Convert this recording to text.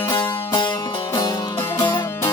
(no speech)